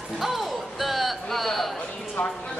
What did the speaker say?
Oh, the What are you talking about?